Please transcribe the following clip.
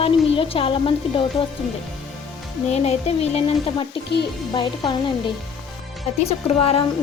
అని మీలో చాలామందికి డౌట్ వస్తుంది. నేనైతే వీలైనంత మట్టికి బయట కొననండి. ప్రతి శుక్రవారం.